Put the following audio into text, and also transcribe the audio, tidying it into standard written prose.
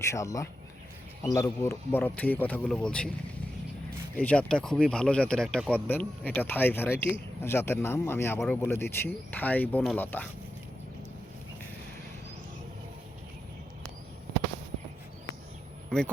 ইনশাআল্লাহ। আল্লাহর উপর বরফ থেকে কথাগুলো বলছি। এই জাতটা খুবই ভালো জাতের একটা কদবেল। এটা থাই ভ্যারাইটি, জাতের নাম আমি আবারও বলে দিচ্ছি, থাই বনলতা। আমি।